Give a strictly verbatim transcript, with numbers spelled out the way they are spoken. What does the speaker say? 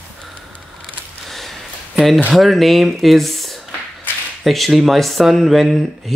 And her name is actually my son when he